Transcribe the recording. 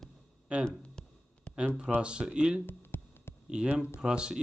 n, n 플러스 1, 2n 플러스.